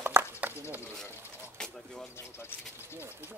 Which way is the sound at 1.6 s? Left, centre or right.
Centre.